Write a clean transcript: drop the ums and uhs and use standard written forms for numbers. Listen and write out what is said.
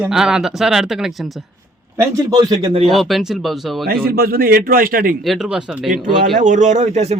அதான் சார், அடுத்த collection sir. Pencil pouch இருக்கு நிறைய. ஓ, pencil pouch, okay. Pencil pouch வந்து 8 ரூபா ஸ்டார்டிங். 8 ரூபாய் ஸ்டார்டிங். 8 ரூபால 1 ரூபா வித்தியாசம்.